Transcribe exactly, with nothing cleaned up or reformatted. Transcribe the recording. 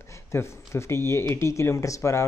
fifty eighty kilometres per hour.